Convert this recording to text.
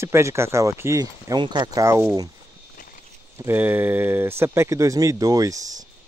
Esse pé de cacau aqui é um cacau CEPEC 2002.